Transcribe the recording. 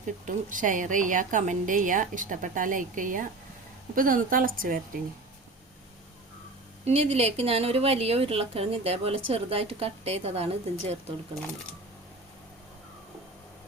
കിട്ടും. ഷെയർ ചെയ്യുക, കമൻറ്റ് ചെയ്യുക, ഇഷ്ടപ്പെട്ടാൽ ലൈക്ക് ചെയ്യുക. അപ്പോൾ ഇതൊന്ന് തിളച്ച് വരട്ടെ. ഇനി ഇതിലേക്ക് ഞാനൊരു വലിയ ഉരുളക്കിഴങ്ങ് ഇതേപോലെ ചെറുതായിട്ട് കട്ട് ചെയ്തതാണ്, ഇതും ചേർത്ത് കൊടുക്കുന്നത്.